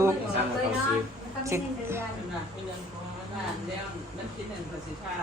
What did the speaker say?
390 สิ เป็นเดือน แล้วมันที่หนึ่งพฤศจิกา